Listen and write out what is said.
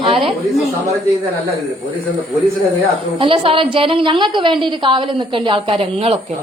ആരെ? പോലീസ് സമരം ചെയ്യുന്നതിനല്ല ഇത്. പോലീസിനെതിരെ ആക്രമിച്ചു. അല്ല സാറേ, ഞങ്ങൾക്ക് വേണ്ടിയിട്ട് കാവൽ നിൽക്കേണ്ട ആൾക്കാർ ഞങ്ങളൊക്കെ.